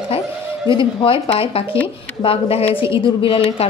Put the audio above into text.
যদি ভয় পায় পাখি বা দেখা যাচ্ছে ইঁদুর বিড়ালের কারণে।